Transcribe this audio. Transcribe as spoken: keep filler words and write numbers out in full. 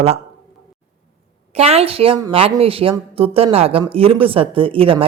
Calcium, magnesium, துத்தநாகம், இரும்பு சத்து இதை மாதிரி.